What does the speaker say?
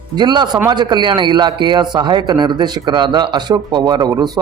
ಜಿಲ್ಲಾ ಸಮಾಜ ಕಲ್ಯಾಣ ಇಲಾಖೆಯ ಸಹಾಯಕ ನಿರ್ದೇಶಕರಾದ ಅಶೋಕ್ ಪವಾರ್ ಅವರು.